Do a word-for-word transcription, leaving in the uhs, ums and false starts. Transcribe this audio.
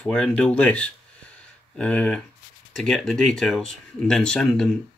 And do this uh, to get the details and then send them.